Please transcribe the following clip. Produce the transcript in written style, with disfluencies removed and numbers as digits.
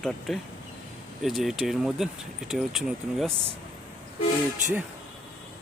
এই যে এটা এর মধ্যে, এটা হচ্ছে নতুন গাছ। এই হচ্ছে।